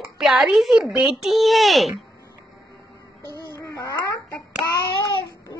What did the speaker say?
प्यारी सी बेटी है। माँ पता है।